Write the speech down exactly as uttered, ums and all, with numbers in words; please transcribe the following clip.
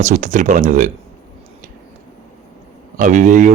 സൂക്തത്തിൽ പറഞ്ഞത്. അവിവേകികൾ.